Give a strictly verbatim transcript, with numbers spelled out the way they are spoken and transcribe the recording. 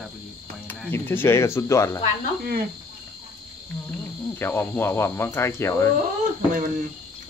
กินเฉยๆกับสุดยอดละ หวานเนาะ แขวออมหัวออมว่างค่ายเขียวเลย ทำไมมัน